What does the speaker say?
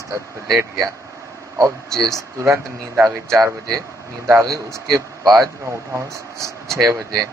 पे लेट गया और जिस तुरंत नींद आ गई, 4 बजे नींद आ गई। उसके बाद मैं उठा हूँ 6 बजे।